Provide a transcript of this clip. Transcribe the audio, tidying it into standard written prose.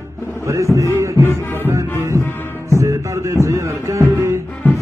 Para este día que es importante, de parte del señor alcalde.